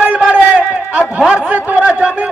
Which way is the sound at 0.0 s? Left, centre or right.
Right.